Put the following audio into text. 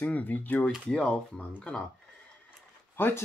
Video hier auf meinem Kanal. Heute